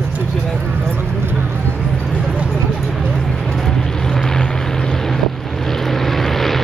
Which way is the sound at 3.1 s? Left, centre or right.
Centre.